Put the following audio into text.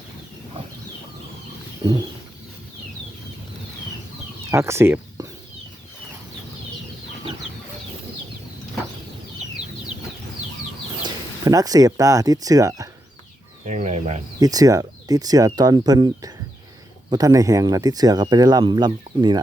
อักเสบ เพิ่นอักเสบตา ติดเชื้อ จั่งใดบาด ติดเชื้อ ติดเชื้อตอนเพิ่นบ่ทันได้แห้งน่ะ ติดเชื้อเข้าไปในลำนี่ล่ะ